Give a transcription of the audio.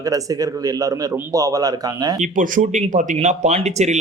ரசிகர்கள் எல்லாருமே ரொம்ப ஆவலா இருக்காங்க. இப்போ ஷூட்டிங் பாத்தீங்கன்னா பாண்டிச்சேரியில.